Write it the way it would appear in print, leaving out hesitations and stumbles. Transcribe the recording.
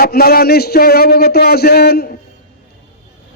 আপনারা নিশ্চয় অবগত আছেন।